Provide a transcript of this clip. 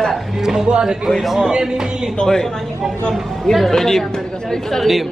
Di rumah gua ada ini. Woi. Woi, Dim. Dim.